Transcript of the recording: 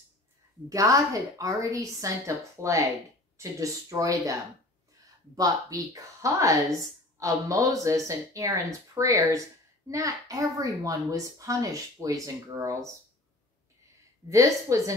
God had already sent a plague to destroy them, but because of Moses and Aaron's prayers, not everyone was punished, boys and girls. This was